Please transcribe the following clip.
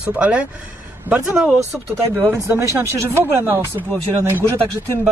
Ale bardzo mało osób tutaj było, więc domyślam się, że w ogóle mało osób było w Zielonej Górze, także tym